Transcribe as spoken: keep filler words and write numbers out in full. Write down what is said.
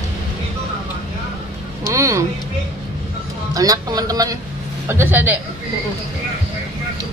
Hmm. Enak teman-teman. Pedas ya, Dek?